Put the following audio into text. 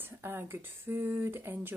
good food, enjoy.